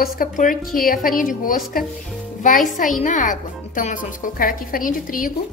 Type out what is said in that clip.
Rosca, porque a farinha de rosca vai sair na água. Então, nós vamos colocar aqui farinha de trigo.